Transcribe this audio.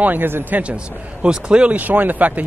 His intentions, who's clearly showing the fact that